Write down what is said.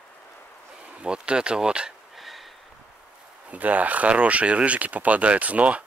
Вот это вот. Да, хорошие рыжики попадаются, но